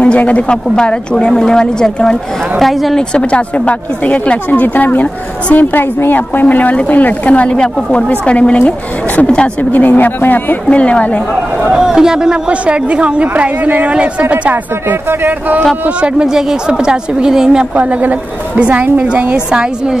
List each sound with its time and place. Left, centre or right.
0.0 s speech: left
2.6 s a woman's voice: centre
3.0 s speech: centre; by 5.9 s left
6.4 s speech: left
9.6 s speech: left
10.7 s speech: left
11.7 s a woman's voice: centre
14.3 s speech: right
16.0 s a woman's voice: centre
17.7 s a woman's voice: right